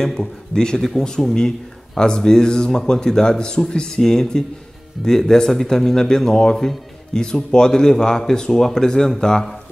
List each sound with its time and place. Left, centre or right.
0.0 s speech: centre